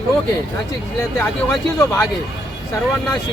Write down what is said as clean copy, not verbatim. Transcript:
लोक आहे, नाशिक जिल्ह्यातले आदिवासी जो भाग आहे, सर्वांना.